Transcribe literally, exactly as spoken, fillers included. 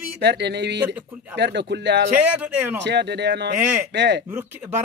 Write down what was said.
Ɓerɗe newiɗe. Ɓerɗe kulɗe Allah. Ceedoɗe noon. Ceedoɗe noon. Ɓe. Mi rokkiɓe.